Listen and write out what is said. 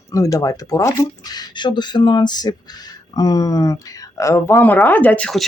Ну і давайте пораду щодо фінансів. Вам радять, хоча.